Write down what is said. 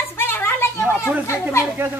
No, apúrese, que mire que ya se